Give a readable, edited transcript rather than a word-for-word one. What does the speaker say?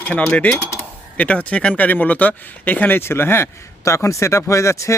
Already এটা হচ্ছে এখানকারই, মূলত এখানেই ছিল। হ্যাঁ, তো এখন সেট আপ হয়ে যাচ্ছে।